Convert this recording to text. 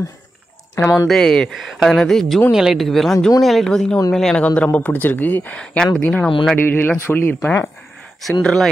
நம்ம வந்து அது என்னது ஜூன் எலைட்டுக்கு போயிடலாம். ஜூன் எலைட் பார்த்திங்கன்னா உண்மையிலே எனக்கு வந்து ரொம்ப பிடிச்சிருக்கு. ஏன்னு பார்த்தீங்கன்னா நான் முன்னாடி வீடியோலாம் சொல்லியிருப்பேன், சிண்ட்ரலா.